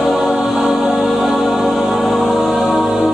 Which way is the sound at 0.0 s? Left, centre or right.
Centre.